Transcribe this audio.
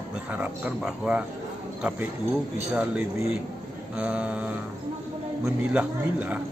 Mengharapkan bahwa KPU bisa lebih memilah-milah.